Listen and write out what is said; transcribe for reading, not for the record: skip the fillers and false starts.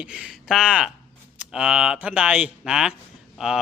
ถ้า ท่านใดนะ